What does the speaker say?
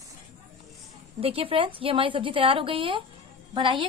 देखिए फ्रेंड्स, ये हमारी सब्जी तैयार हो गई है। बनाइए।